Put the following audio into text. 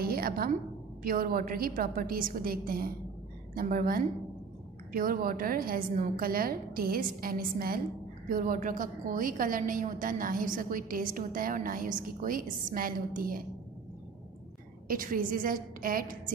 आइए अब हम प्योर वाटर की प्रॉपर्टीज़ को देखते हैं। Number 1, pure water has no colour, taste and smell. Pure water का कोई कलर नहीं होता, ना ही उसका कोई टेस्ट होता है और ना ही उसकी कोई स्मेल होती है। It freezes at